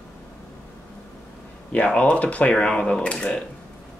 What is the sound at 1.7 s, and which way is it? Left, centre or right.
Speech, left.